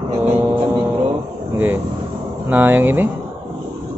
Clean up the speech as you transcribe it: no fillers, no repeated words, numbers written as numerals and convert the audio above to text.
Yang kayak itu kan di grow. Oke. Nah, yang ini?